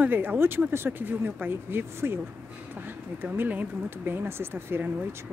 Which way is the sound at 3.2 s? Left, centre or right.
Right.